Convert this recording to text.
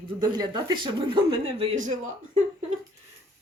Буду доглядати, щоб вона в мене вижила.